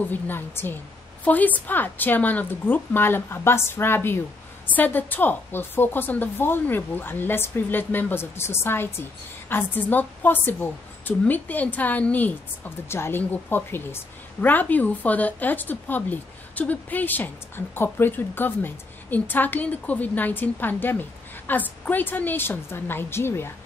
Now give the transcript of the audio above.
COVID-19. For his part, chairman of the group, Malam Abbas Rabiu, said the tour will focus on the vulnerable and less privileged members of the society, as it is not possible to meet the entire needs of the Jalingo populace. Rabiu further urged the public to be patient and cooperate with government in tackling the COVID-19 pandemic, as greater nations than Nigeria